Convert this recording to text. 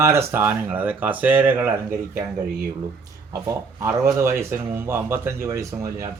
സ്ഥാനങ്ങൾ, അതായത് കസേരകൾ അലങ്കരിക്കാൻ കഴിയുകയുള്ളൂ. അപ്പോൾ 60 വയസ്സിന് മുമ്പ് 55 വയസ്സ് മുതൽ ഇതിനകത്ത്.